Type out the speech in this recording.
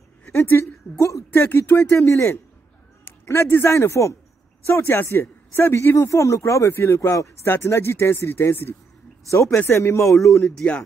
Nti go take 20 million na design form. Sɛ wote aseɛ, sɛbi even form no koraa wobɛfie no koraa, start na gye 10 cedi, 10 cedi. Sɛ wopɛ sɛ mema wo loan di a.